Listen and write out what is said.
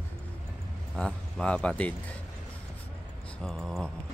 Ha, mga kapatid. So,